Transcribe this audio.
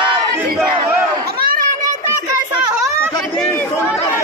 हमारा नेता कैसा हो?